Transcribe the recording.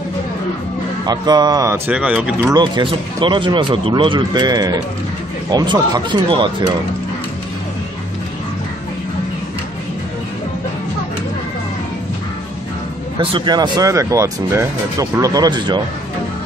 아까 제가 여기 눌러 계속 떨어지면서 눌러줄 때 엄청 박힌 것 같아요. 횟수 꽤나 써야 될 것 같은데 또 굴러 떨어지죠.